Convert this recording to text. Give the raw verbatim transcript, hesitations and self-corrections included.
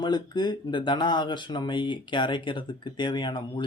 நம்மளுக்கு இந்த தன ஆகர்ஷண மைக்கு அரைக்கிறதுக்கு தேவையான மூலிகை.